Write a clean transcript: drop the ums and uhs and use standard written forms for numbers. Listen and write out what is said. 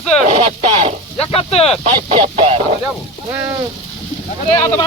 70. 71. 75. आता द्या भाऊ. अरे आता.